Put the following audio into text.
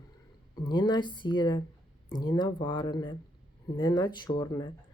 Ні на сіре, ні на варене, ні на чорне.